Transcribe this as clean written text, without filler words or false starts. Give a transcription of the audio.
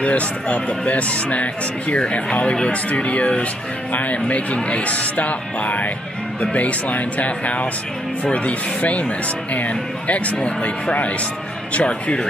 List of the best snacks here at Hollywood Studios. I am making a stop by the Baseline Taphouse for the famous and excellently priced charcuterie.